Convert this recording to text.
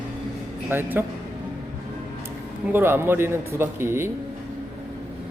다 했죠? 참고로 앞머리는 두 바퀴.